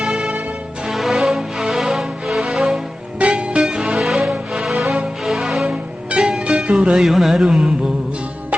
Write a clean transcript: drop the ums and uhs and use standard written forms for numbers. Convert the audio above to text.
തുറയുണരുമ്പോൾ.